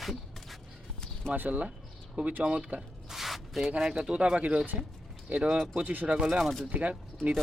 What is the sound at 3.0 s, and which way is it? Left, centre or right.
Spray, centre.